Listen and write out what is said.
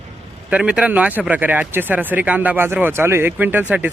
तर मित्रांनो, अशा प्रकारे आजचे सरासरी कांदा बाजारभाव चालू आहे. एक क्विंटलसाठी.